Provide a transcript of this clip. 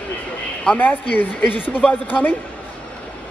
I'm asking you, is your supervisor coming?